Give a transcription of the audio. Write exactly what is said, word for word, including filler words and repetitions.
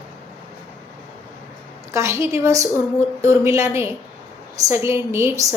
काही दिवस उर्मु उर्मिलाने सगळे नीट.